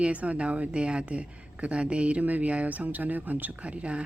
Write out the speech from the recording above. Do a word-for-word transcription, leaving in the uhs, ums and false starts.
나올 내 아들 그가 내 이름을 위하여 성전을 건축하리라.